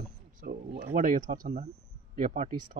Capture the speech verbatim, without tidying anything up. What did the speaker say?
So what are your thoughts on that? Your party's thoughts?